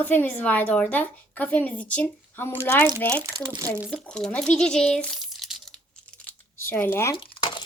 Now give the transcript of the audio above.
Kafemiz vardı orada. Kafemiz için hamurlar ve kalıplarımızı kullanabiliriz. Şöyle.